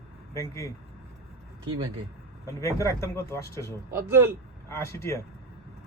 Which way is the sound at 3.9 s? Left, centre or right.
Centre.